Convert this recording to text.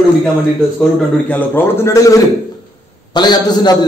കണ്ടുപിടിക്കാൻ വേണ്ടിയിട്ട് square root കണ്ടുപിടിക്കാമല്ലോ. പ്രോബ്ലത്തിന്റെ ഇടയിൽ വരും പല ചാപ്റ്റേഴ്സിന്റെ അകത്ത്.